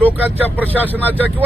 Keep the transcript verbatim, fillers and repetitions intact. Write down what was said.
लोकांच्या, प्रशासनाच्या किंवा.